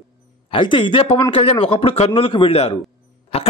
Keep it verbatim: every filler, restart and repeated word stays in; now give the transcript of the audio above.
అయితే ఇదే పవన్ కళ్యాణ్ ఒకప్పుడు కర్నూలుకు వెళ్లారు. అక్కడ